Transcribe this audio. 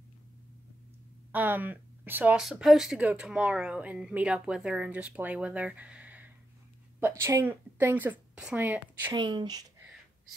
So I was supposed to go tomorrow and meet up with her and just play with her. But things have changed.